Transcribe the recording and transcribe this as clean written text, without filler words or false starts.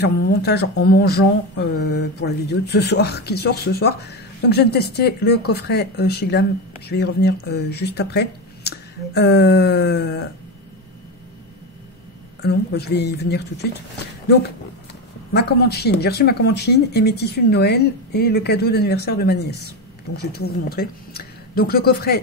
Faire mon montage en mangeant pour la vidéo de ce soir, qui sort ce soir. Donc je viens de tester le coffret SheGlam. Je vais y revenir juste après. Non, je vais y venir tout de suite. Donc, ma commande Shein. J'ai reçu ma commande Shein et mes tissus de Noël et le cadeau d'anniversaire de ma nièce. Donc je vais tout vous montrer. Donc le coffret.